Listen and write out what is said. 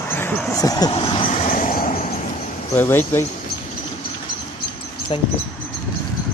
Wait, wait, wait. Thank you.